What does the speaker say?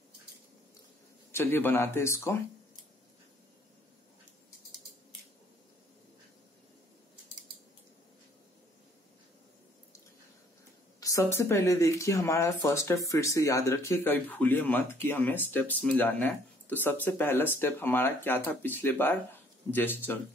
चलिए बनाते हैं इसको। सबसे पहले देखिए हमारा फर्स्ट स्टेप फिर से याद रखिए, कभी भूलिए मत कि हमें स्टेप्स में जाना है। तो सबसे पहला स्टेप हमारा क्या था पिछले बार, जेस्चर।